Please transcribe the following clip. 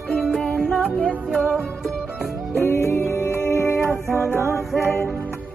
Y me enloqueció. Y yo solo sé.